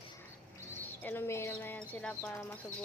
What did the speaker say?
Yan, umiinom na yan sila para masubukan.